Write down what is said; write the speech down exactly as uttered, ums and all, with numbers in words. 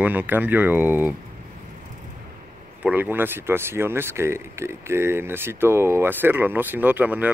Bueno, cambio por algunas situaciones que, que, que necesito hacerlo, ¿no? Si no, de otra manera.